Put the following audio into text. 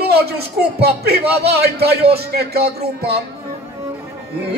Dođu skupa, piva vajta, još neka grupa.